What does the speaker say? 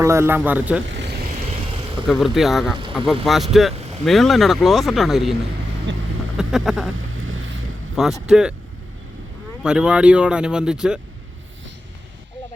ഉള്ളതെല്ലാം പറിച്ച് ഒക്കെ വൃത്തിയാക്കാം. അപ്പോൾ ഫസ്റ്റ് മേളിൽ എന്നോട് ക്ലോസറ്റാണ് ഇരിക്കുന്നത്. ഫസ്റ്റ് പരിപാടിയോടനുബന്ധിച്ച്.